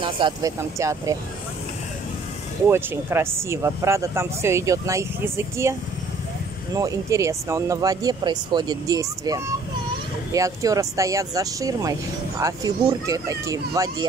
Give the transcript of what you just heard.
Назад в этом театре. Очень красиво. Правда, там все идет на их языке. Но интересно, он на воде происходит действие. И актеры стоят за ширмой, а фигурки такие в воде.